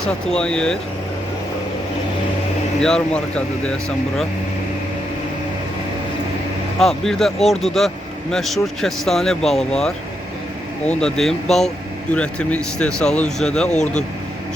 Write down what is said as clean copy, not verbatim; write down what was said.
Satılan yer. Yarmarkadır deyəsən bura. Ha, bir də Orduda məşhur kəstanə balı var. Onu da deyim. Bal ürətimi, istehsalı üzrə də Ordu.